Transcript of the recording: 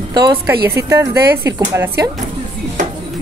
Dos callecitas de circunvalación.